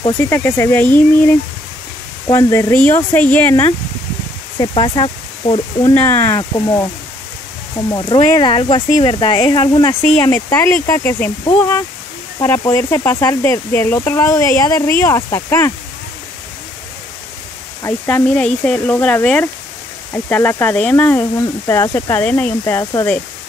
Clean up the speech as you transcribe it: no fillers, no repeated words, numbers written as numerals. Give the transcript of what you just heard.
Cosita que se ve allí, miren. Cuando el río se llena, se pasa por una como rueda, algo así, ¿verdad? Es alguna silla metálica que se empuja para poderse pasar del otro lado de allá del río hasta acá. Ahí está, mire, ahí se logra ver. Ahí está la cadena, es un pedazo de cadena y un pedazo de